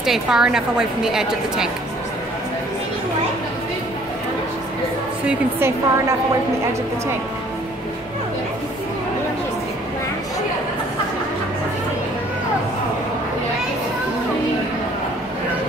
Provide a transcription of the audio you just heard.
Stay far enough away from the edge of the tank. So you can stay far enough away from the edge of the tank.